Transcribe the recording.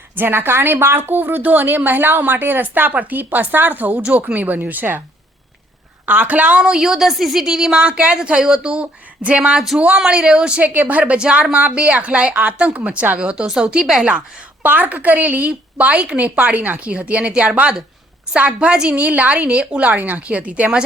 જેના કારણે બાળકો, વૃદ્ધો અને મહિલાઓ માટે રસ્તા પરથી પસાર થવું જોખમી બન્યું છે. આખલાઓનું યુદ્ધ સીસીટીવીમાં કેદ થયું હતું, જેમાં જોવા મળી રહ્યું છે કે ભર બજારમાં બે આખલાએ આતંક મચાવ્યો હતો. સૌથી પહેલા પાર્ક કરેલી બાઇકને પાડી નાખી હતી અને ત્યારબાદ શાકભાજીની લારીને ઉલાળી નાખી હતી. તેમજ